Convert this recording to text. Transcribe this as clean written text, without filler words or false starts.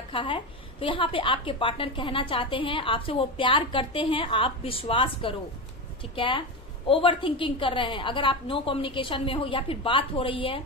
रखा है। तो यहाँ पे आपके पार्टनर कहना चाहते हैं आपसे वो प्यार करते हैं, आप विश्वास करो, ठीक है। ओवर थिंकिंग कर रहे हैं, अगर आप नो कम्युनिकेशन में हो या फिर बात हो रही है।